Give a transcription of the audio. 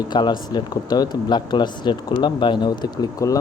Colour select করতে হবে। তো black colour select করলাম, বাই নাওতে ক্লিক করলাম।